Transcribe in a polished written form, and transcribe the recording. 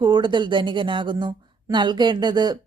കൂടുതൽ ധനികനാകുന്നു. നൽകേണ്ടത്.